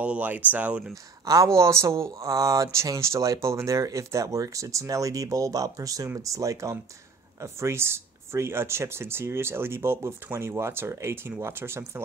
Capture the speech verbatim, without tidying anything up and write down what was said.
All the lights out, and I will also uh, change the light bulb in there if that works. It's an L E D bulb. I presume it's like um a free free uh, chips in series L E D bulb with twenty watts or eighteen watts or something.